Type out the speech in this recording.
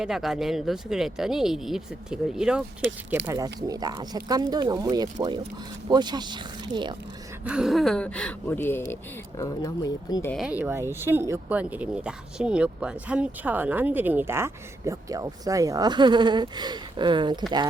에다가 노숙을 했더니 이 립스틱을 이렇게 짙게 발랐습니다. 색감도 너무 예뻐요. 뽀샤샤해요. 우리 너무 예쁜데 이 아이 16번 드립니다. 16번 3,000원 드립니다. 몇 개 없어요. 그 다음.